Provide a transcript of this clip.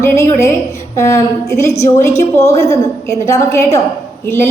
ആന്റണിയുടെ ഇതിൽ ജോലിക്ക് പോകരുതെന്ന്. എന്നിട്ട് അവൻ കേട്ടോ? ഇല്ലല്ലോ.